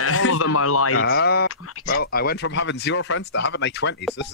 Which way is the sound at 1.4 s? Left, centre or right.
Left.